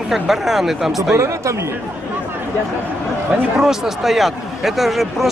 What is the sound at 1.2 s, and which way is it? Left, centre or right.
Speech, right.